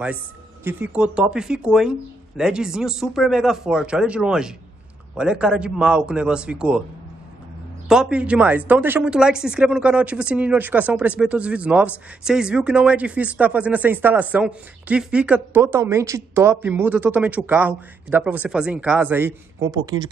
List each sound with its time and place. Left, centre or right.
0.7 s speech: centre
7.9 s speech: centre